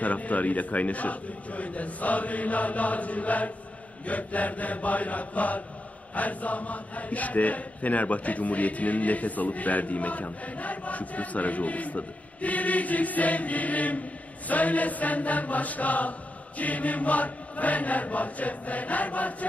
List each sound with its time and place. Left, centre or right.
0.0 s speech: left